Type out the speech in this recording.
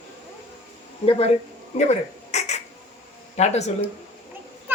இங்கே பாரு, இங்கே பாரு, டாட்டா சொல்லு.